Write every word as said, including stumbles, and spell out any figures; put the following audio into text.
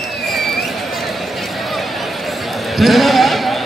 చేసావా?